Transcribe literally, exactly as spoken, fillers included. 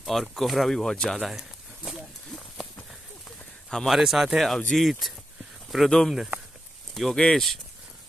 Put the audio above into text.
और कोहरा भी बहुत ज़्यादा है। हमारे साथ है अभिजीत, प्रद्युम्न, योगेश।